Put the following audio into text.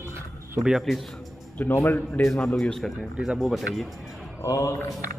सो भैया प्लीज़ जो normal days में आप लोग यूज़ करते हैं, प्लीज़ आप वो बताइए। और।